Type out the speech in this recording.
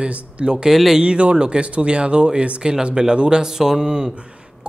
Lo que he leído, lo que he estudiado es que las veladuras son